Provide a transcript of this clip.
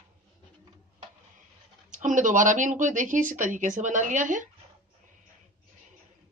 हमने दोबारा भी इनको देखिए इसी तरीके से बना लिया है।